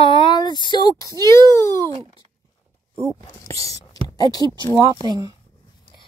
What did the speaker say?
Aw, that's so cute. Oops. I keep dropping.